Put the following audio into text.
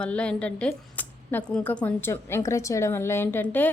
వల్ల ఏంటంటే నాకు ఇంకా కొంచెం ఎంకరేజ్ చేయడం వల్ల ఏంటంటే.